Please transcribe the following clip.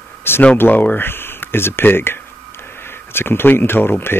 Snowblower is a pig. It's a complete and total pig.